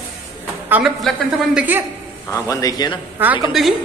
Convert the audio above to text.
आपने black panther 1 देखी है? हाँ 1 देखी है ना। हाँ कब देखी?